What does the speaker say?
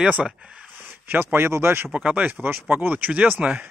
Леса. Сейчас поеду дальше покатаюсь, потому что погода чудесная.